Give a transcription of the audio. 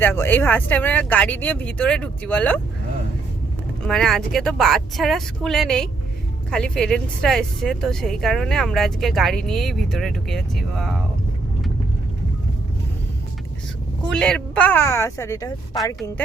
দেখো এই ফার্স্ট আমরা গাড়ি নিয়ে ভিতরে ঢুকছি বলো। মানে আজকে তো বাচ্চারা স্কুলে নেই, খালি পেরেন্টসরা এসছে, তো সেই কারণে আমরা আজকে গাড়ি নিয়েই ভিতরে ঢুকে যাচ্ছি। ওয়াও, স্কুলের বাস। আর এটা হচ্ছে পার্কিং, তাই?